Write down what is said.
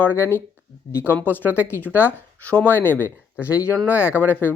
Organic decomposed হতে কিছুটা সময় নেবে। তো সেই জন্য একেবারে।